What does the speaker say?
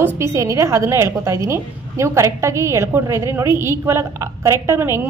Blouse piece ಏನಿದೆ ಅದನ್ನು ಎಳ್ಕೊತಾ ಇದ್ದೀನಿ. ನೀವು ಕರೆಕ್ಟಾಗಿ ಎಳ್ಕೊಂಡ್ರೆ ಅಂದರೆ ನೋಡಿ ಈಕ್ವಲಾಗಿ ಕರೆಕ್ಟಾಗಿ ನಾವು ಹೆಂಗೆ.